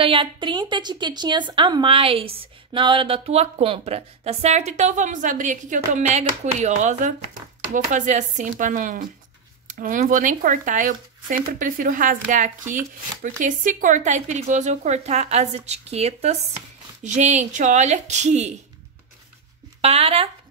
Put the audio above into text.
Ganhar 30 etiquetinhas a mais na hora da tua compra, tá certo? Então vamos abrir aqui que eu tô mega curiosa. Vou fazer assim pra não... Não vou nem cortar, eu sempre prefiro rasgar aqui, porque se cortar é perigoso eu cortar as etiquetas. Gente, olha aqui. Para